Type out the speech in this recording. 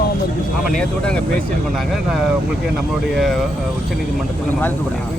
ஆமாம், நேற்று கூட அங்கே பேசியிருக்கோம் நாங்கள். உங்களுக்கு நம்மளுடைய உச்சநீதிமன்றத்தில் நம்ம மூவ் பண்ணியிருக்கோம்.